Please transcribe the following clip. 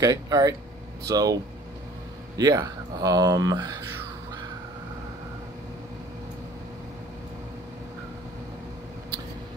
Okay, all right. So, yeah.